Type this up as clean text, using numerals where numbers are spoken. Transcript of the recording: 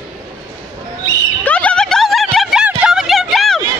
Go, Jovan, go, let him jump down, Jovan, get him down!